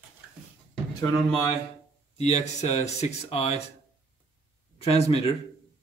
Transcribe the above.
Turn on my DX6i transmitter.